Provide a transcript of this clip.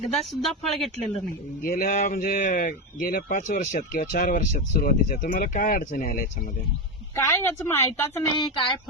एकदा सुद्धा फळ घेतलेलं नाही. गेल्या 5 वर्षात किंवा 4 वर्षात सुरुवातीच्या तुम्हाला काय अडचणी आल्या याच्यामध्ये? काय ह्याच माहिताच नाही काय.